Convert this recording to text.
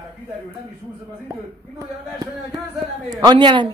Kiderül, nem is húzzuk az időt, induljon a verseny a győzelemért! On Jelemi.